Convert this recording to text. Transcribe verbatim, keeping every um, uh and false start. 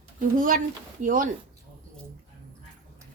อยู่เฮือนอีอ้น